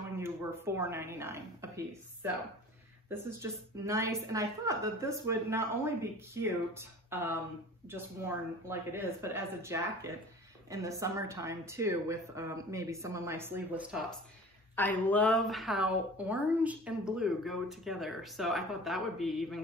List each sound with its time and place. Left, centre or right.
0.2 s speech: centre